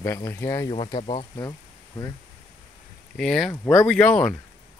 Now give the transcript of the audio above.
Bentley, yeah, you want that ball? No? Yeah. Yeah, where are we going?